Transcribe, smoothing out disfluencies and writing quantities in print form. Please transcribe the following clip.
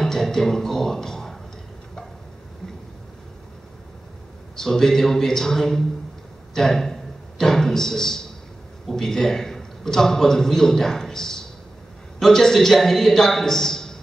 That they will go upon with it. So there will be a time that darknesses will be there. We talk about the real darkness. Not just the Jahiliyyah darkness.